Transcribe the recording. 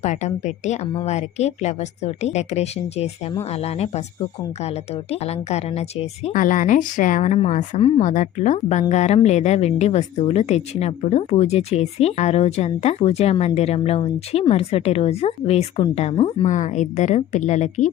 పటం పెట్టి అమ్మవారికి ఫ్లవర్స్ తోటి డెకరేషన్ చేసాము. అలానే పసుపు కుంకాలతోటి అలంకరణ చేసి, అలానే శ్రావణ మాసం మొదట్లో బంగారం లేదా వెండి వస్తువులు తెచ్చినప్పుడు పూజ చేసి ఆ రోజంతా పూజా మందిరంలో ఉంచి మరుసటి రోజు వేసుకుంటాము. మా ఇద్దరు పిల్లలకి.